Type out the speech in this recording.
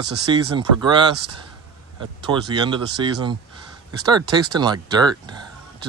As the season progressed, towards the end of the season, they started tasting like dirt.